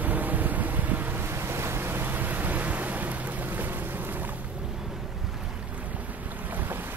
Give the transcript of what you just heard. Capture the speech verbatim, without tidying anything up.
(no speech)